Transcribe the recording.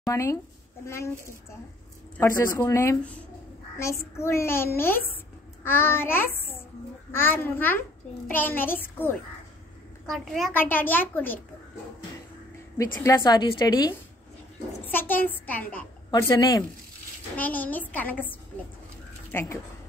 Morning. Good morning, teacher. What's your school name? My school name is R.S. Arumugam Primary School, Kattadiyar Kudiyiruppu. Which class are you study? Second standard. What's your name? My name is Kanagasubbalakshmi. Thank you.